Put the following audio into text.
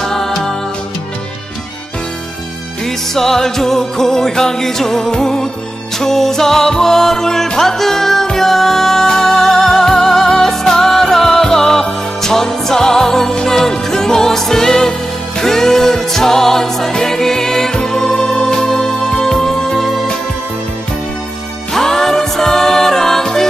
빗살 좋고 향기 좋은 초사월을 받으며 살아가 천사 웃는 그 모습 그 천사의 기루. 다른 사람들.